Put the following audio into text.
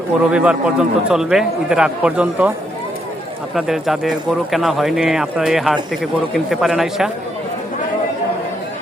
ও রবিবার পর্যন্ত চলবে, ঈদের আগ পর্যন্ত। আপনাদের যাদের গরু কেনা হয়নি, আপনারা এই হাট থেকে গরু কিনতে পারেন আইসা।